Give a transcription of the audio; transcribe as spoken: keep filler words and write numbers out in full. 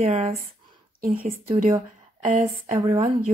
In his studio, as everyone.